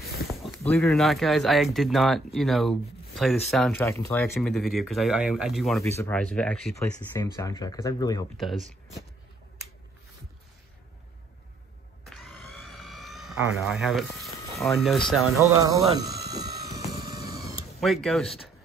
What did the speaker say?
Believe it or not, guys, I did not, you know, play the soundtrack until I actually made the video, because I do want to be surprised if it actually plays the same soundtrack, because I really hope it does. I don't know, I have it on no sound. Hold on, hold on. Wait, ghost.